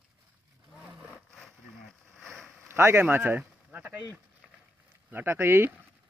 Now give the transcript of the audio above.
काय काय माछ आहे? लाटाकाई. लाटाकाई.